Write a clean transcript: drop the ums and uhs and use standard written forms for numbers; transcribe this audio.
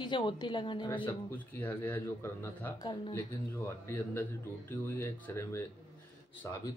चीजें होती लगाने वाली, सब कुछ किया गया जो करना था, लेकिन जो हड्डी अंदर से टूटी हुई है एक्सरे में साबित।